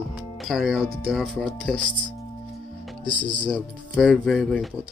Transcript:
Carry out the diaphora test. This is very, very, very important.